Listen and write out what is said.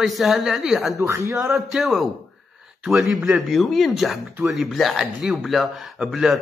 يسهل عليه، عنده خيارات تاوعو، توالي بلا بيهم ينجح، توالي بلا عدلي وبلا.